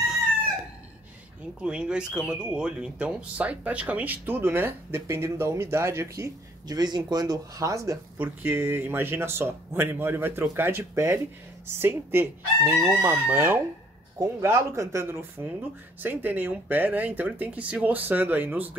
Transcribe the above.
Incluindo a escama do olho. Então sai praticamente tudo, né? Dependendo da umidade aqui. De vez em quando rasga, porque imagina só, o animal ele vai trocar de pele sem ter nenhuma mão, com um galo cantando no fundo, sem ter nenhum pé, né? Então ele tem que ir se roçando aí nos